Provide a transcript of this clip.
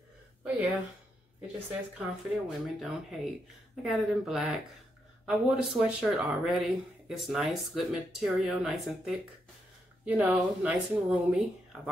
But yeah, it just says confident women don't hate. I got it in black. I wore the sweatshirt already. It's nice, good material, nice and thick, you know, nice and roomy.